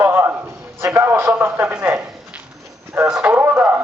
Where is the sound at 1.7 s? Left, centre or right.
Centre.